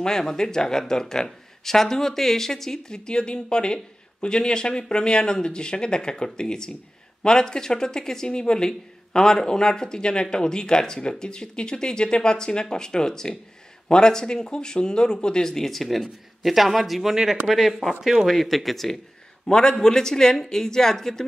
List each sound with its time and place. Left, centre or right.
0.0 s speech: centre
17.1 s speech: centre
18.4 s speech: centre